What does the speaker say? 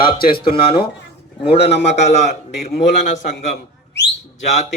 Job చేస్తున్నాను. మూఢనమ్మకాల నిర్మూలన సంఘం జాతీయ.